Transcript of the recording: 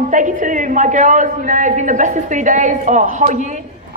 Thank you to my girls, you know, been the best of 3 days, or whole year.